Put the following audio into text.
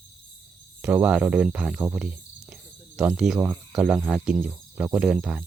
เพราะว่าเราเดินผ่านเขาพอดี ตอนที่เขากำลังหากินอยู่ เราก็เดินผ่าน